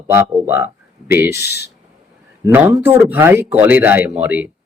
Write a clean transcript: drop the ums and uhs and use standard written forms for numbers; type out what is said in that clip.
বাহবা বেশ। নন্দর ভাই কলেরায় মরে।